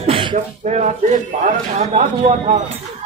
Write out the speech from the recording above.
जब मेरा देश भारत आजाद हुआ था।